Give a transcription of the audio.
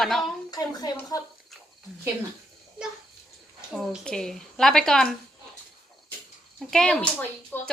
เนาะ เค็มๆ ครับ เค็มน่ะ โอเค ลาไปก่อน น้องแก้ม ยังมีหอยอีกตัว